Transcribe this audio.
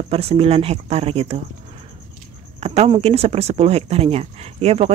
1/9 hektar gitu. Atau mungkin 1/10 hektarnya. Ya pokoknya.